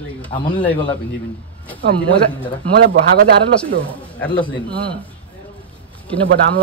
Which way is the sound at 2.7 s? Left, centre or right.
Right.